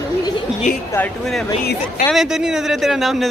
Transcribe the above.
ये कार्टून है भाई, इसे एवें तो नहीं नजर, तेरा नाम।